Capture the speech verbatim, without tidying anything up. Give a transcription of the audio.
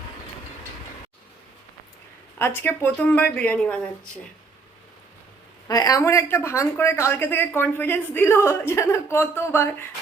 আজকে প্রথমবার বিরিয়ানি বানাচ্ছে, আর এমন একটা ভান করে কালকে থেকে কনফিডেন্স দিল যেন কতবার।